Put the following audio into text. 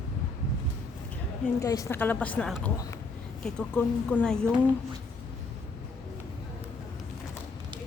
Yan guys, nakalabas na ako. Kaya kukunin ko na yung